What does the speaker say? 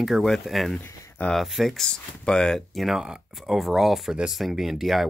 Tinker with and fix. But, you know, overall for this thing being DIY.